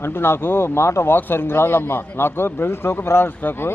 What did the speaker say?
అంటే నాకు మాట వాక్ సరిగ్గా రాదమ్మా. నాకు బ్రెయిన్ స్ట్రోక్, paralysis stroke.